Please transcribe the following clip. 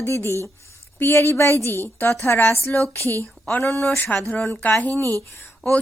দিদি পিয়ারি বাইজি তথা রাজলক্ষ্মী অনন্য সাধারণ কাহিনী ও।